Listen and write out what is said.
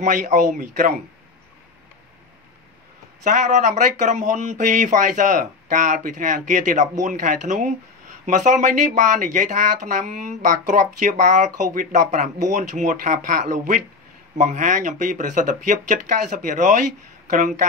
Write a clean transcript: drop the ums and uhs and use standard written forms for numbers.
មីអូមីក្រុង។ សហរដ្ឋអាមេរិក ក្រុមហ៊ុន Pfizer កាលពីថ្ងៃអង្គារទី14ខែធ្នូម្សិលមិញនេះ បាននិយាយថា ថ្នាំបាគ្រាប់ព្យាបាល COVID-19 ឈ្មោះថា Paxlovid បង្ហាញអំពីប្រសិទ្ធភាពជិត90%ក្នុងការ